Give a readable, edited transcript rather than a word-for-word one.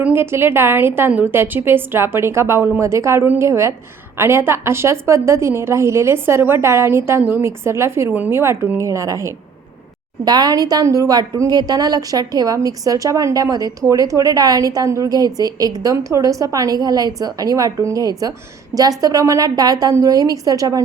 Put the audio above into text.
घेतलेले डाळ आणि तांदूळ त्याची पेस्ट आपण एका बाउलमध्ये काढून घेऊयात. आणि आता अशाच पद्धतीने राहिलेले सर्व डाळ आणि तांदूळ मिक्सरला फिरवून मी वाटून घेणार आहे. डाळ आणि तांदूळ वाटून घेताना लक्षात ठेवा, मिक्सरच्या भांड्यामध्ये थोडे थोडे डाळ आणि तांदूळ घ्यायचे, एकदम थोडंसं पाणी घालायचं आणि वाटून घ्यायचं. जास्त प्रमाणात डाळ तांदूळही मिक्सरच्या भांड्यात.